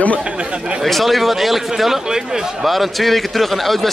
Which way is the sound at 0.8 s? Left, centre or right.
Centre.